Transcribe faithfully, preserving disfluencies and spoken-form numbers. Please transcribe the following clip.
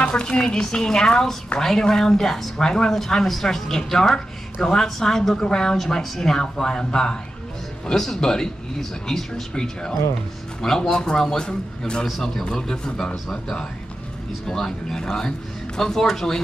Opportunity to seeing owls right around dusk, right around the time it starts to get dark. Go outside, look around, you might see an owl fly on by. Well, this is Buddy. He's an eastern screech owl. Oh. When I walk around with him, you'll notice something a little different about his left eye. He's blind in that eye. Unfortunately,